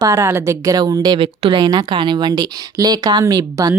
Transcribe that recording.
దగ్గర ఉండే వ్యక్తులైనా కానివ్వండి, లేక మీ